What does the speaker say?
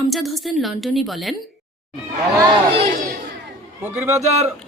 আমজাদ হোসেন লন্ডনী বলেন, ফকিরবাজার।